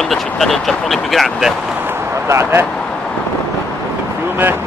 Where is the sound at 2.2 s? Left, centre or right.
Right.